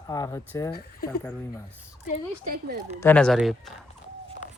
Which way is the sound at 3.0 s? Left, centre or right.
Centre.